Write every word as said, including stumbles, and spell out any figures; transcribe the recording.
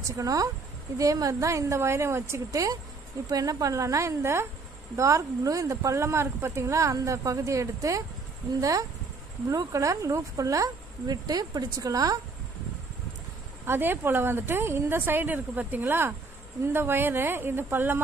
வச்சுக்கணும். இதே மாதிரி தான் இந்த ஒயரையும் வச்சுக்கிட்டு இப்போ என்ன பண்ணலான்னா, இந்த டார்க் ப்ளூ இந்த பள்ளமாக இருக்குது பார்த்தீங்களா, அந்த பகுதியை எடுத்து இந்த ப்ளூ கலர் லூப்குள்ளே விட்டு பிடிச்சிக்கலாம். அதே போல் வந்துட்டு இந்த சைடு இருக்குது பார்த்தீங்களா, இந்த ஒயரு இந்த பள்ளமாக.